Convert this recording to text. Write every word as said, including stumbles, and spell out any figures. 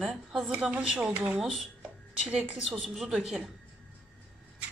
Hazırlamış olduğumuz çilekli sosumuzu dökelim.